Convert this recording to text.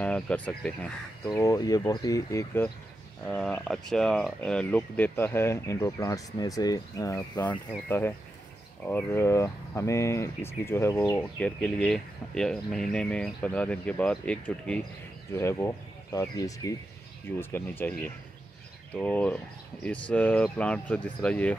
कर सकते हैं। तो ये बहुत ही एक अच्छा लुक देता है, इंडोर प्लांट्स में से प्लांट होता है। और हमें इसकी जो है वो केयर के लिए महीने में 15 दिन के बाद एक चुटकी जो है वो खाद की इसकी यूज़ करनी चाहिए। तो इस प्लांट जिस तरह ये।